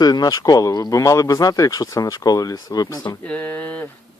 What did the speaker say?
На школу. Ви б мали би знати, якщо це на школу ліс виписано. Значить,